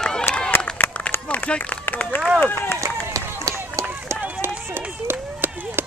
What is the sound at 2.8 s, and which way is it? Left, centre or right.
Run, right.